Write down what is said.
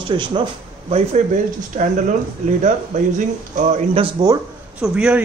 Demonstration of Wi-Fi based standalone LiDAR by using Indus board. So we are